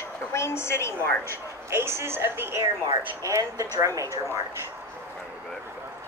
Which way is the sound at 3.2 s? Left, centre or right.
Right.